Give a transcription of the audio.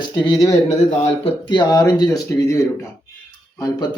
Chest വീതി വരുന്നത് 46 inch chest വീതി വരും കേട്ടോ.